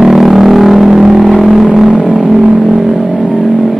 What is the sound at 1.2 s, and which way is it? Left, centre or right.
Vehicle, centre.